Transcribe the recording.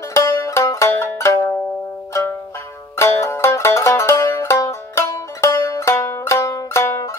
(no speech)